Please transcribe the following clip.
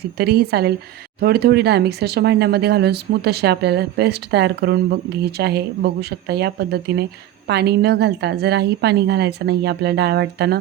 तरीही चालेल. थोडी थोडी डाळ मिक्सरच्या भांड्यामध्ये घालून स्मूथ अशी आपल्याला पेस्ट तयार करून घ्यायची आहे. बघू शकता या पद्धतीने पाणी न घालता, जराही पाणी घालायचं नाही आपल्या डाळ वाटताना.